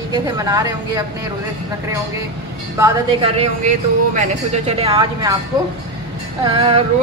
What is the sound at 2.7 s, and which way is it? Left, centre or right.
A woman's voice, centre.